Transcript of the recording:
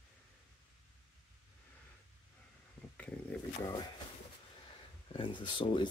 Okay, there we go. And the sole is